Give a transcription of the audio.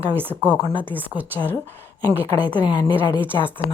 ఇంకా విసుక్కోకుండా తీసుకొచ్చారు. ఇంక ఇక్కడైతే నేను అన్నీ రెడీ చేస్తున్నాను.